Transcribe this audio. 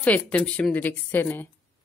Affettim şimdilik seni.